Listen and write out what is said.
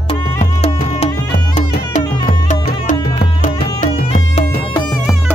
(no speech)